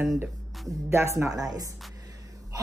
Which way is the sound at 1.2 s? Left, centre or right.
Right.